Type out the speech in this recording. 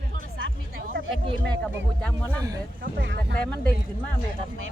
แต่กี้แม่ก็บ่ฮู้จักหมอลำเด้อแต่มันเด้งขึ้นมาแม่ก็